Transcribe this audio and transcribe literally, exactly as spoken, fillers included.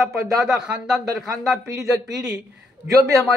परदादा, ख़ानदान दर ख़ानदान, पीढ़ी दर पीढ़ी जो भी हमारे।